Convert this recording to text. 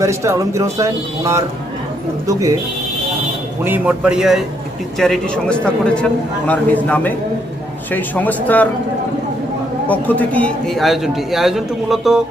Barrister Alamgir Hossain ওনার উদ্যোগে উনি মঠবাড়িয়ায় একটি চ্যারিটি সংস্থা করেছেন ওনার নিজ নামে। সেই সংস্থার পক্ষ থেকেই এই আয়োজনটি মূলত।